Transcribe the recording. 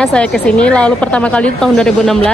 Saya ke sini lalu pertama kali tahun 2016.